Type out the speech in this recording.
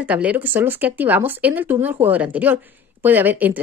Tablero, que son los que activamos en el turno del jugador anterior. Puede haber entre